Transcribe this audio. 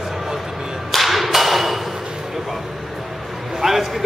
Supposed to be in. No problem. All right, let's get.